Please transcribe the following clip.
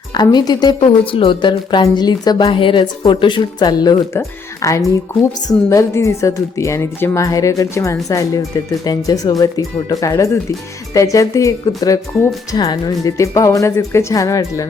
आम्ही तिथे पोहोचलो तर प्रांजलीचं बाहेरच फोटोशूट चाललं होतं आणि खूप सुंदर ती दिसत होती आणि तिचे माहेराकडचे माणसं आले होते, तर त्यांच्यासोबत ती फोटो काढत होती. त्याच्यात हे कुत्रं खूप छान, म्हणजे ते पाहूनच इतकं छान वाटलं.